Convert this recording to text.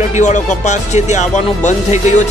ક્વોલિટીવાળો કપાસ છે તે આવવાનો બંધ થઈ ગયો.